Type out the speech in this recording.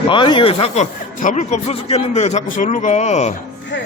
아니, 왜 자꾸 잡을 거 없어 죽겠는데 왜 자꾸 절로 가?